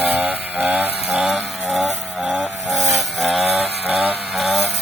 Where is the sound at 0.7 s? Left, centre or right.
Right.